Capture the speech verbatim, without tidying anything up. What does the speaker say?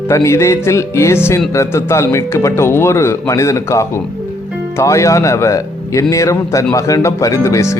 தன் இதயத்தில் இயேசுவின் இரத்தத்தால் மீட்கப்பட்ட ஒவ்வொரு மனிதனுக்காகவும் தாயான அவர் எந்நேரமும் தன் மகனிடம் பரிந்து பேசுகிறார்.